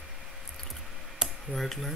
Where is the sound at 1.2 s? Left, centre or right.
Centre.